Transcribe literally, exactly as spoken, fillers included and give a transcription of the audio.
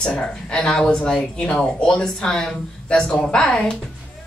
To her. And I was like, you know, all this time that's going by,